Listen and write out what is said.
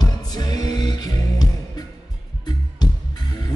Take it.